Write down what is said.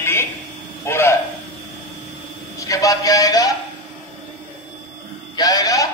Leak हो रहा है। उसके बाद क्या आएगा? क्या आएगा?